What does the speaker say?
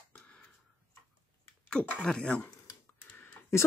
Oh, bloody hell. It's